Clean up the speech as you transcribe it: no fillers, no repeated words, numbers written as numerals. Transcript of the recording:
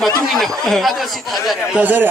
ꯃꯇꯨꯡ ꯏꯟꯅ ꯑꯗꯣ ꯁꯤ ꯊꯥꯖꯔꯦ꯫ ꯊꯥꯖꯔꯦ꯫